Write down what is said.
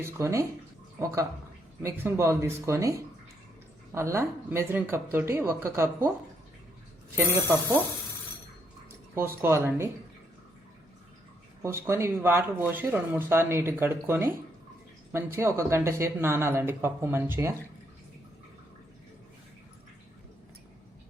తీసుకొని ఒక mixing bowl తీసుకొని అలా మెజరింగ్ కప్ తోటి 1 కప్పు శనగపప్పు పోసుకోవాలండి. పోసుకొని ఇవి వాటర్ పోసి 2-3 సార్లు నీట్గా కడుక్కొని మంచిగా ఒక గంట సేపు నానాలండి పప్పు మంచిగా.